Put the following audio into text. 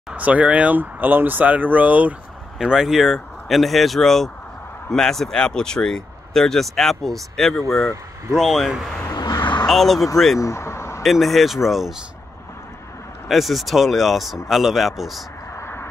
So here I am along the side of the road, and right here in the hedgerow, massive apple tree. There are just apples everywhere growing all over Britain in the hedgerows. This is totally awesome. I love apples.